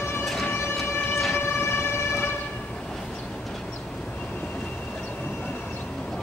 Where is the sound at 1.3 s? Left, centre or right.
Left.